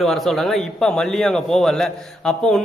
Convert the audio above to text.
வர சொல்றாங்க. இப்போ மல்லியும் அங்கே போவல. அப்போ.